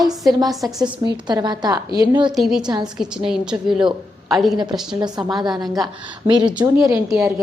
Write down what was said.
Cinema success meet తర్వాత ఎన్నో TV ఛానల్స్కి ఇచ్చిన ఇంటర్వ్యూలో అడిగిన ప్రశ్నల సమాధానంగా మీరు జూనియర్ ఎన్టీఆర్.